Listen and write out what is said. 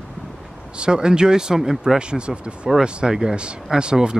So enjoy some impressions of the forest, I guess, and some of the